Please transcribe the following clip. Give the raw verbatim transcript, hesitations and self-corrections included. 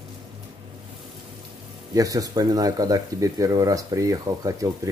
Я все вспоминаю, когда к тебе первый раз приехал, хотел.